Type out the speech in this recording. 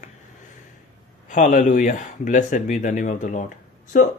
Hallelujah. Blessed be the name of the Lord. So,